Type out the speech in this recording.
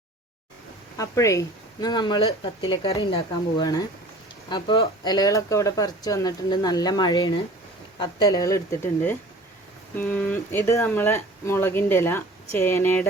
അപ്പോഴേ ഇന്ന് നമ്മൾ പത്തിലക്കറി ഉണ്ടാക്കാൻ പോവുകയാണ്. അപ്പോൾ ഇലകളൊക്കെ ഇവിടെ പറിച്ച് വന്നിട്ടുണ്ട്. നല്ല മഴയാണ്. 10 ഇലകൾ എടുത്തിട്ടുണ്ട്. ഇത് നമ്മളെ മുളകിന്റെ ഇല, ചേനയുടെ.